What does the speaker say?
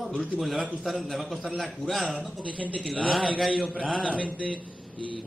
Por último, le va a costar la curada, ¿no? Porque hay gente que le deja el gallo prácticamente y